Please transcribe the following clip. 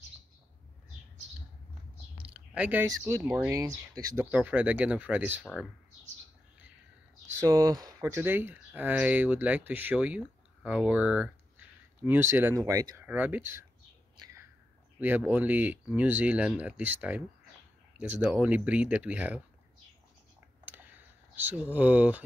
Hi guys, good morning. This is Dr. Fred again of Freddy's Farm. So for today, I would like to show you our New Zealand white rabbits. We have only New Zealand at this time. That's the only breed that we have. So